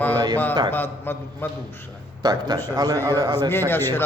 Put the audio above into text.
Olejem, tak. Ma duszę. Tak, Duszę, żyje, zmienia ale takie się.